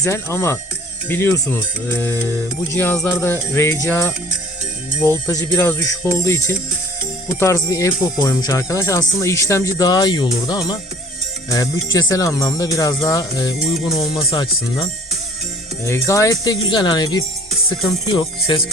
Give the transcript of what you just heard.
Güzel ama biliyorsunuz bu cihazlarda RCA voltajı biraz düşük olduğu için bu tarz bir eko koymuş arkadaş. Aslında işlemci daha iyi olurdu ama bütçesel anlamda biraz daha uygun olması açısından gayet de güzel, hani bir sıkıntı yok. Ses